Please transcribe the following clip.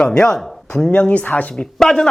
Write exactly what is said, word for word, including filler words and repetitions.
그러면 분명히 사십이 빠져나.